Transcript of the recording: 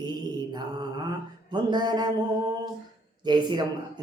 నా వందనము. జై శ్రీరామ్.